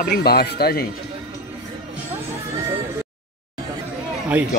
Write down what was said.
Abre embaixo, tá, gente? Aí.